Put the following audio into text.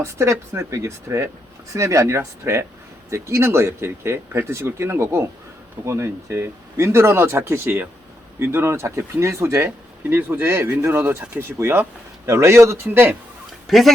스트랩 스냅백이에요. 스트랩. 스냅이 아니라 스트랩. 이제 끼는 거예요. 이렇게 벨트식으로 끼는 거고, 요거는 이제 윈드러너 자켓이에요. 윈드러너 자켓 비닐 소재의 윈드러너 자켓이고요. 레이어드 티인데 배색.